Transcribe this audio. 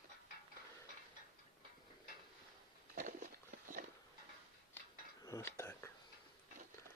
Вот так.